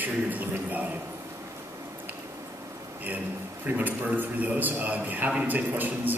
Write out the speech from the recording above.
Sure you're delivering value. And pretty much burned through those. I'd be happy to take questions.